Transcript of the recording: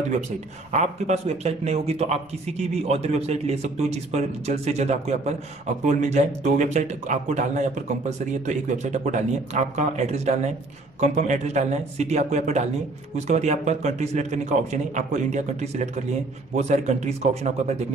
Website, आपके पास website नहीं होगी तो आप किसी की भी अदर वेबसाइट ले सकते हो जिस पर जल्द से जल्द आपको यहाँ पर अप्रूवल मिल जाए। तो वेबसाइट आपको डालना यहाँ पर कंपलसरी है, तो एक वेबसाइट आपको डालनी है, आपका एड्रेस डालना है, कंफर्म एड्रेस डालना है, सिटी आपको यहाँ पर डालनी है। उसके बाद यहाँ पर कंट्री सेलेक्ट करने का ऑप्शन है, आपको India country select कर लिए है। बहुत सारे कंट्रीज का ऑप्शन आपको यहाँ पर देखने।